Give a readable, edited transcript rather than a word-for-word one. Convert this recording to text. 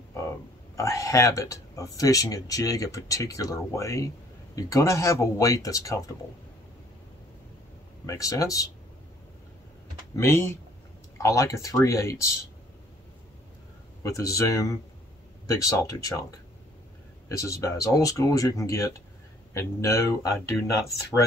A habit of fishing a jig a particular way, you're going to have a weight that's comfortable. Make sense? Me, I like a 3/8 with a Zoom Big Salty Chunk. This is about as old school as you can get, and no, I do not thread.